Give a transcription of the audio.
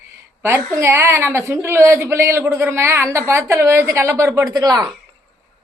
பருப்புங்க நம்ம சுண்டில் வேவிச்சு பிள்ளைங்களுக்கு கொடுக்குறோமே, அந்த பதத்தில் வேவிச்சு கடலப்பருப்பு எடுத்துக்கலாம்.